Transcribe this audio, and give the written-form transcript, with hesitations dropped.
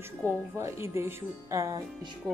Escova e deixo a escova.